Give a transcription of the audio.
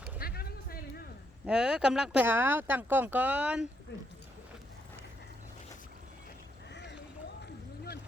เออกำลังไปเอาตั้งกล้องก่อน